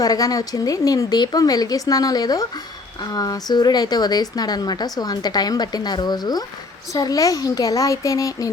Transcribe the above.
త్వరగానే వచ్చింది. నేను దీపం వెలిగిస్తున్నానో లేదో సూర్యుడు అయితే ఉదయిస్తున్నాడు అనమాట. సో అంత టైం పట్టింది ఆ రోజు. సర్లే ఇంకెలా అయితేనే నేను.